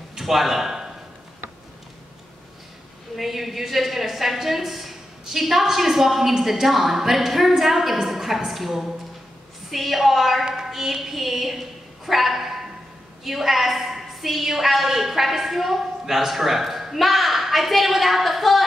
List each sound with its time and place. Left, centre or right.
0.2 s speech: centre
3.2 s a woman's voice: centre
10.4 s a sound: right
10.7 s a woman's voice: centre